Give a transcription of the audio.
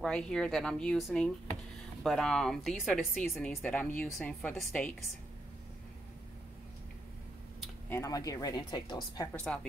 Right here that I'm using. But these are the seasonings that I'm using for the steaks. And I'm gonna get ready and take those peppers out.